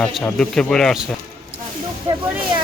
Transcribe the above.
আচ্ছা, দুঃখে পড়ে আসছে। দুঃখে পড়ে।